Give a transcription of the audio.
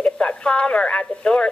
Tickets.com or at the door.